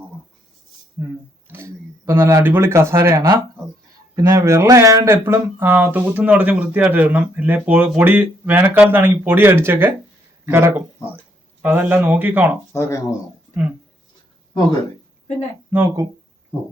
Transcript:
നോക്കണം. ഇപ്പൊ നല്ല അടിപൊളി കസാരയാണ്. അതെ. പിന്നെ വെള്ളം ആയതുകൊണ്ട് എപ്പോഴും തൂത്തുന്ന ഉടഞ്ഞ് വൃത്തിയായിട്ട് ഇടണം. ഇല്ലേ പൊടി വേനൽക്കാലത്താണെങ്കിൽ പൊടി അടിച്ചൊക്കെ കിടക്കും. അതെ. അപ്പൊ അതെല്ലാം നോക്കിക്കോണം. അതൊക്കെ ഞങ്ങൾ നോക്കും. നോക്കുമല്ലേ? പിന്നെ. നോക്കും. നോക്കും.